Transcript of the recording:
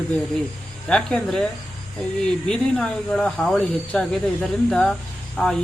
ಬೇಡಿ. ಯಾಕೆಂದರೆ ಈ ಬೀದಿ ನಾಯಿಗಳ ಹಾವಳಿ ಹೆಚ್ಚಾಗಿದೆ. ಇದರಿಂದ.